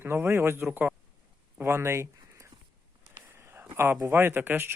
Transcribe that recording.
Новий, ось друкований. А буває таке, що